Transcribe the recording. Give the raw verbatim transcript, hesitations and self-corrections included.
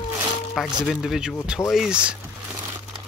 Bags of individual toys.